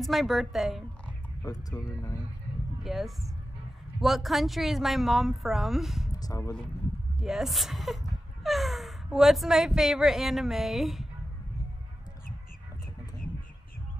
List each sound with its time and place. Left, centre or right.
0.0 s speech: centre
1.4 s speech: centre
2.8 s speech: centre
6.1 s speech: centre
7.2 s speech: centre